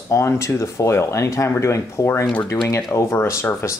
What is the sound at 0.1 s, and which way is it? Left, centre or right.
Speech, left.